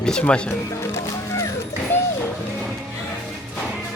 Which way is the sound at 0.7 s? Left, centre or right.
Left.